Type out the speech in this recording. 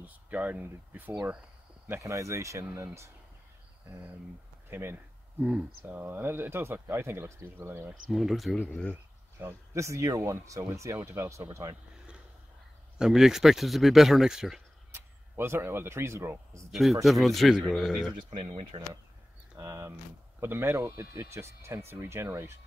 Garden before mechanization and came in. So, and it does look, I think it looks beautiful anyway. Oh, it looks beautiful, yeah. So this is year one, so we'll see how it develops over time. And we expect it to be better next year? Well, certainly. Well, the trees will grow. Definitely the trees will grow, yeah. These are just put in winter now. But the meadow, it just tends to regenerate.